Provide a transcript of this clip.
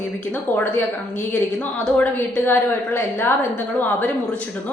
സമീപിക്കുന്നു, കോടതി അംഗീകരിക്കുന്നു. അതോടെ വീട്ടുകാരുമായിട്ടുള്ള എല്ലാ ബന്ധങ്ങളും അവർ മുറിച്ചിടുന്നു.